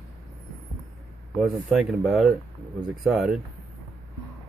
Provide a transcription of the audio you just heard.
Wasn't thinking about it, was excited.